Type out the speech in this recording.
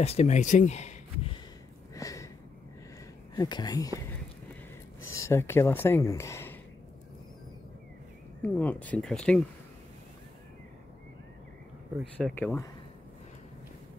Estimating. Okay, circular thing. Oh, that's interesting. Very circular.